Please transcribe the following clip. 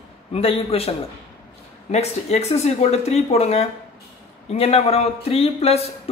இந்த ஈக்குவேஷனில். Next x is equal to 3 போடுங்க. இங்கே என்ன வரும்? 3 ப்ளஸ்.